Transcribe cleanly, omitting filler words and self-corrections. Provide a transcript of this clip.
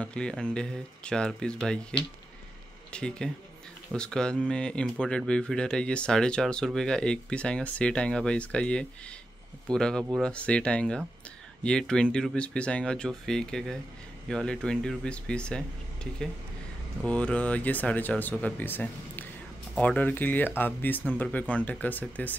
नकली अंडे है 4 पीस भाई के, ठीक है। उसके बाद में imported baby feeder है, ये 450 रुपये का एक पीस आएगा, सेट आएगा भाई इसका, ये पूरा का पूरा सेट आएगा। ये 20 रुपीज़ पीस आएगा जो फेक है, ये वाले 20 रुपीज़ पीस है, ठीक है। और ये 450 का पीस है। ऑर्डर के लिए आप भी इस नंबर पे कांटेक्ट कर सकते हैं।